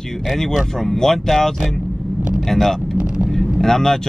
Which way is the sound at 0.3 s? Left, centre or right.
Centre.